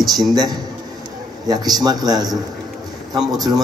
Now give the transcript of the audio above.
İçinde yakışmak lazım. Tam oturma.